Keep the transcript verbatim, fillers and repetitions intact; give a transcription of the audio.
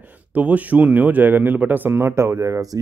तो वो शून्य हो जाएगा, नील बटा सन्नाटा हो जाएगा।